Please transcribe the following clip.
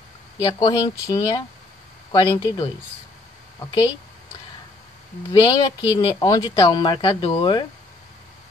E a correntinha 42, ok? Venho aqui onde tá o marcador.